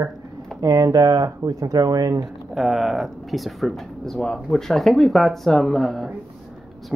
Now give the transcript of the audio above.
And we can throw in a piece of fruit as well, which I think we've got some.